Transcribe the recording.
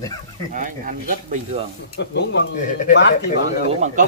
Đấy, ăn rất bình thường. Uống bằng bát thì uống bằng cốc.